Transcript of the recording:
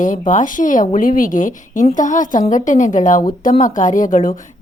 ಭಾಷೆಯ ಉಳಿವಿಗೆ ಇಂತಹ ಸಂಘಟನೆಗಳ ಉತ್ತಮ ಕಾರ್ಯಗಳು.